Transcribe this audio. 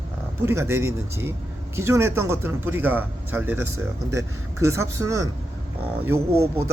뿌리가 내리는지. 기존에 했던 것들은 뿌리가 잘 내렸어요. 근데 그 삽수는 요거보다.